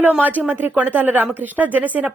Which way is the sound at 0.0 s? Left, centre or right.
Right.